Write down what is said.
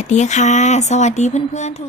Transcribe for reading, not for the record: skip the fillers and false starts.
ดีค่ะ สวัสดีเพื่อนๆทุก